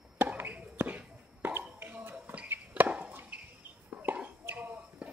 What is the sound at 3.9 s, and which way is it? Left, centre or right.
Chicken, right.